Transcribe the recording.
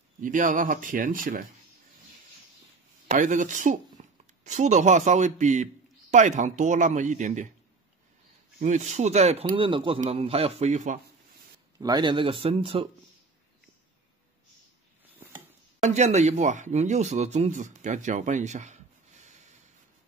一定要让它甜起来。还有这个醋，醋的话稍微比白糖多那么一点点，因为醋在烹饪的过程当中它要挥发。来点这个生抽。关键的一步啊，用右手的中指给它搅拌一下。